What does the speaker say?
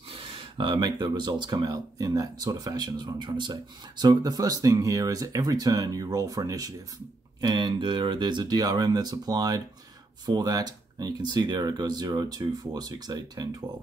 Make the results come out in that sort of fashion is what I'm trying to say. So the first thing here is every turn you roll for initiative, and there's a DRM that's applied for that, and you can see there it goes 0, 2, 4, 6, 8, 10, 12.